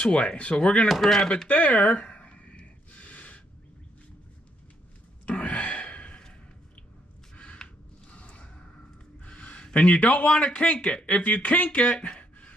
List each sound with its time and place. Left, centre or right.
0.0 s speech: left
0.8 s speech: centre
1.5 s a sound: left
5.2 s sigh: left
7.6 s a sound: left
9.8 s speech: left
10.2 s speech: left